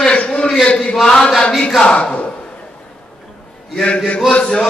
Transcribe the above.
Možeš umrijeti gladan nikako. Jer gdje god se